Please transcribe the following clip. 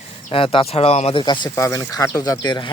তাছাড়াও আমাদের কাছে পাবেন খাটো জাতের।